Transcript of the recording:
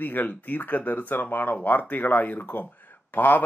தீர்க்க தரிசனமான வார்த்தைகளாய் இருக்கும். பாவ.